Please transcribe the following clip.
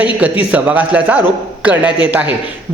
कथित सहभाग असल्याचा आरोप करण्यात येत आहे.